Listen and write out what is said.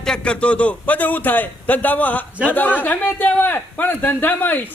Tech કરતો હતો, બધું શું થાય ધંધામાં? ગમે તે હોય પણ ધંધામાં.